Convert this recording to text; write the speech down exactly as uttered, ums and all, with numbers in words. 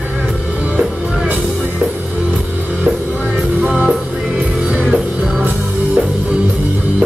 Wait for me to shine.